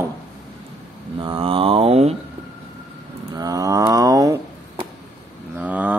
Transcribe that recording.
Não. Não. Não.